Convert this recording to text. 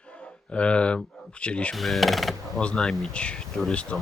Chcieliśmy oznajmić turystom.